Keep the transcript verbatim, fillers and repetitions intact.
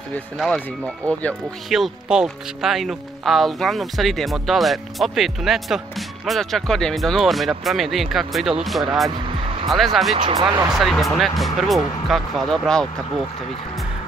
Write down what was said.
Gdje se nalazimo ovdje u Hilpoltsteinu, a uglavnom sad idemo dole opet u Netto, možda čak odem i do Norme da promijenim, da vidim kako ide u toj radnji. Ali ne znam, vidit ću, uglavnom sad idemo u Netto prvo, kakva dobra auta, Bog te vidi.